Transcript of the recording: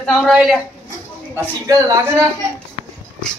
जाऊन राहिल्या. सिग्नल लागे ना.